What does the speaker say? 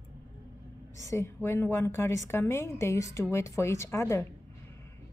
See, when one car is coming, they used to wait for each other.